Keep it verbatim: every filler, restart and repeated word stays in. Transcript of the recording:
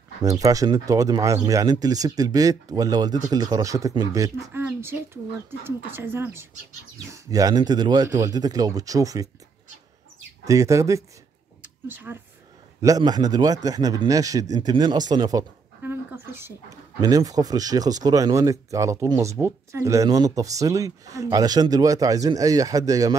ما ينفعش ان انت تقعدي معاهم، يعني انت اللي سبت البيت ولا والدتك اللي كرشتك من البيت؟ أنا مشيت ووالدتي ما كانتش عايزاني امشي. يعني انت دلوقتي والدتك لو بتشوفك تيجي تاخدك؟ مش عارفه. لا، ما إحنا دلوقتي إحنا بنناشد. انت منين أصلا يا فاطمة؟ أنا من كفر الشيخ. منين في كفر الشيخ؟ اذكروا عنوانك على طول مظبوط، العنوان التفصيلي، علشان دلوقتي عايزين اي حد يا جماعة.